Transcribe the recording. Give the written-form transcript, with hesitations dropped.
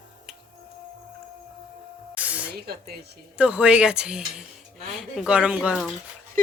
তো হয়ে গেছে গরম গরম।